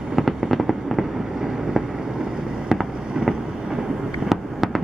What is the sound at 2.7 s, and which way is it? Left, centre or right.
Fireworks, centre.